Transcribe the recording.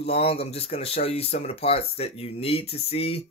Long, I'm just going to show you some of the parts that you need to see.